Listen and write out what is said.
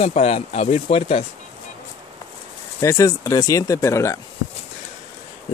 Para abrir puertas. Ese es reciente, pero la.